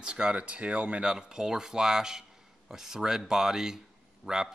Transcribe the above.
It's got a tail made out of Polarflash, a thread body wrapped